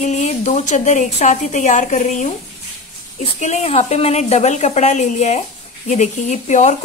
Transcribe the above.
के लिए दो चादर एक साथ ही तैयार कर रही हूँ। इसके लिए यहाँ पे मैंने डबल कपड़ा ले लिया है। ये देखिए, ये प्योर।